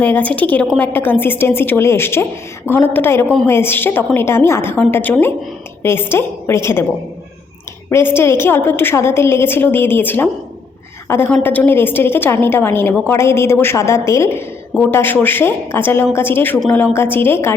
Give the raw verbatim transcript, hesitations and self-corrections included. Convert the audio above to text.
হয়ে গেছে, ঠিক এরকম একটা কনসিস্টেন্সি চলে এসছে, ঘনত্বটা এরকম হয়ে এসছে। তখন এটা আমি আধা ঘন্টার জন্যে রেস্টে রেখে দেবো। রেস্টে রেখে অল্প একটু সাদা তেল লেগেছিলো দিয়ে দিয়েছিলাম। আধা ঘন্টার জন্য রেস্টে রেখে চাটনিটা বানিয়ে নেবো। কড়াইয়ে দিয়ে দেবো সাদা তেল, গোটা সর্ষে, কাঁচা লঙ্কা চিড়ে, শুকনো লঙ্কা চিড়ে।